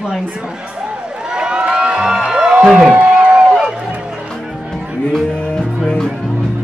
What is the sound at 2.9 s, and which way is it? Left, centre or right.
Run, right.